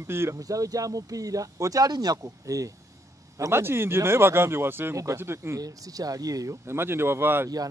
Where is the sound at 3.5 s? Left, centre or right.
Right.